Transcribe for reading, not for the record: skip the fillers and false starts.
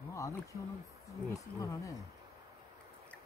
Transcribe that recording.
아들 키우는 쓸만하네.